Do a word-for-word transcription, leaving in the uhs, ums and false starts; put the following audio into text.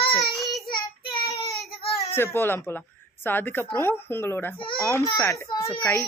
சரி சரி போகலாம் போகலாம். ஸோ அதுக்கப்புறம் உங்களோட arm fat, so கை.